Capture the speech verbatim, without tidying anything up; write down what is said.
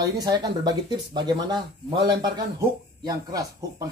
Kali ini saya akan berbagi tips bagaimana melemparkan hook yang keras, hook.